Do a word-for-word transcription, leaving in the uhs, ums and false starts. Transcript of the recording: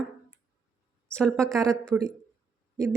ಸ್ವಲ್ಪ ಖಾರದ ಪುಡಿ. ಇದು.